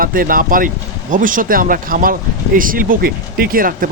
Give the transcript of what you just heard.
না পারি, ভবিষ্যতে আমরা খামার এই শিল্পকে টিকিয়ে রাখতে।